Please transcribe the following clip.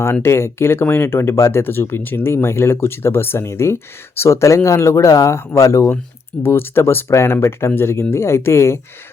అంటే కీలకమైనటువంటి బాధ్యత చూపించింది ఈ మహిళలకు ఉచిత బస్సు అనేది. సో తెలంగాణలో కూడా వాళ్ళు ఉచిత బస్సు ప్రయాణం పెట్టడం జరిగింది. అయితే